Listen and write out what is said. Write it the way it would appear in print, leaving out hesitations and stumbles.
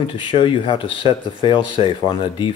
To show you how to set the failsafe on a